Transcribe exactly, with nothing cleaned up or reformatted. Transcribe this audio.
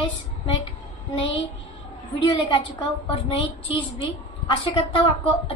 मैं एक नई वीडियो लेकर आ चुका हूँ और नई चीज़ भी। आशा करता हूँ आपको।